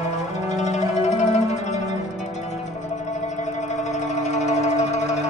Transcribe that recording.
(no speech)